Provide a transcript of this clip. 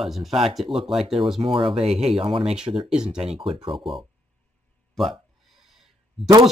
In fact, it looked like there was more of a, hey, I want to make sure there isn't any quid pro quo. But those